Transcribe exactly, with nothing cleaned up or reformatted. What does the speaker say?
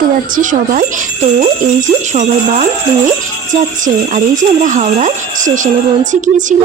যাচ্ছে সবাই। তো এই যে সবাই বান নিয়ে যাচ্ছে। আর এই যে আমরা হাওড়া স্টেশনে পৌঁছে গিয়েছিলাম।